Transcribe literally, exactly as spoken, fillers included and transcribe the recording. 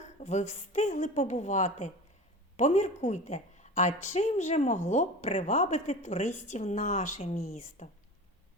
Ви встигли побувати. Поміркуйте, а чим же могло б привабити туристів наше місто?